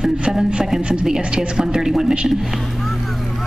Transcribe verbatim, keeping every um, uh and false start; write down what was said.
And seven seconds into the S T S one thirty-one mission.